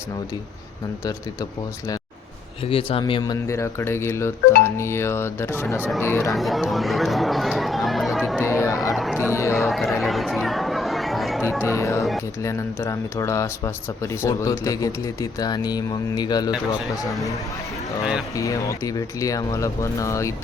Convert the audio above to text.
नव्हती. नंतर तिथं पोहोचल्या लगेच आम्ही मंदिराकडे गेलो आणि दर्शनासाठी रांगेत थांबलो होतो. आम्हाला तिथे आरती करायला भेटली. आरती ते घेतल्यानंतर आम्ही थोडा आसपासचा परिसर फोटो ते घेतले तिथं आणि मग निघालो वापस आम्ही. PMT भेटली आम्हाला, पण.